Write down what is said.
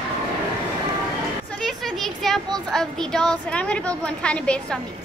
So these are the examples of the dolls, and I'm going to build one kind of based on these.